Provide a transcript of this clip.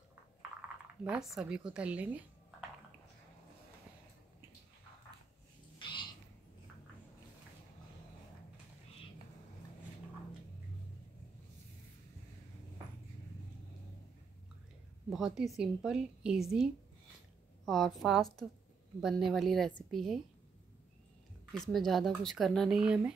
बस सभी को तल लेंगे। बहुत ही सिंपल, इजी और फास्ट बनने वाली रेसिपी है। इसमें ज़्यादा कुछ करना नहीं है हमें।